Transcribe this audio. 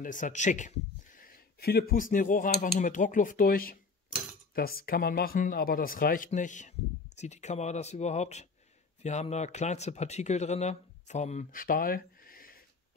Ist das schick. Viele pusten die Rohre einfach nur mit Druckluft durch. Das kann man machen, aber das reicht nicht. Sieht die Kamera das überhaupt? Wir haben da kleinste Partikel drin vom Stahl.